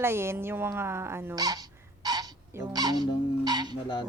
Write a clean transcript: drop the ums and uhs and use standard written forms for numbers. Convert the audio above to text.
Layin yung mga ano, yung Huwag mo nang malalim.